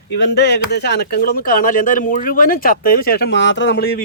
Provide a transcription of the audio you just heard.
ഇവന്റെ ഏകദേശം അനക്കങ്ങളൊന്നും കാണാനില്ല. എന്തായാലും മുഴുവനും ചത്തതിന് ശേഷം മാത്രം നമ്മൾ ഈ